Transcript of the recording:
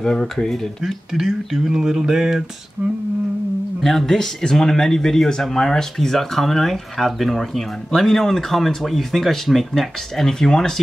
I've ever created. Doing a little dance. Now this is one of many videos that myrecipes.com and I have been working on. Let me know in the comments what you think I should make next, and if you want to see